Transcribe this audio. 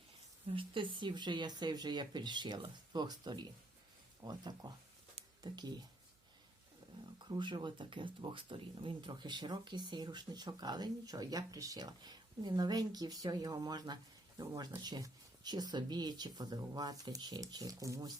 Сей вже я перешила з двох сторін. Отако. Такий кружево таке з двох сторін. Він трохи широкий, цей рушничок, але нічого, я пришила. Вони новенькі, все, його можна чи собі, чи подарувати, чи комусь.